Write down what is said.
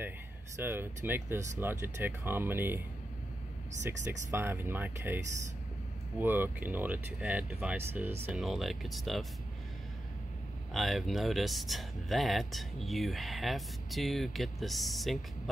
Okay, so to make this Logitech Harmony 665 in my case work, in order to add devices and all that good stuff, I've noticed that you have to get the sync.